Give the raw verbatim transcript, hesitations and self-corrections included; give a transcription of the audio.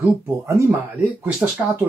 Gruppo Animale. Questa scatola.